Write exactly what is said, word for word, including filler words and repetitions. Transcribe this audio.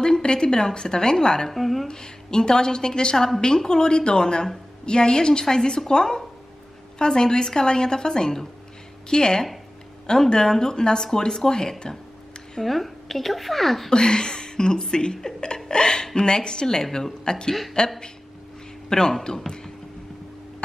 Em preto e branco, você tá vendo, Lara? Uhum. Então a gente tem que deixar ela bem coloridona. E aí a gente faz isso como? Fazendo isso que a Larinha tá fazendo, que é andando nas cores corretas. Hum? O que que eu faço? Não sei. Next level. Aqui, up. Pronto.